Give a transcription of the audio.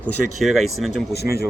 보실 기회가 있으면 좀 보시면 좋을.